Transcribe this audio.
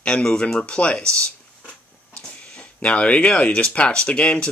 And move and replace. Now there you go, you just patch the game to